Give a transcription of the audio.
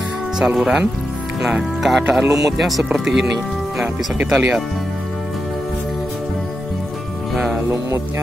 Saluran. Nah, keadaan lumutnya seperti ini. Nah, bisa kita lihat. Nah, lumutnya.